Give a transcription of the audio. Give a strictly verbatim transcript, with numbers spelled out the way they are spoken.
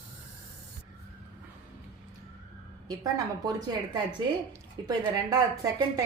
இப்போ நம்ம பொரிச்சு எடுத்தாச்சு. இப்போ இதை ரெண்டாவது செகண்ட் டைம்.